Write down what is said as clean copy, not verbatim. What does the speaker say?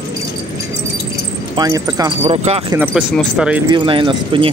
Пані така в роках і написано "Старий Львів" в неї на спині.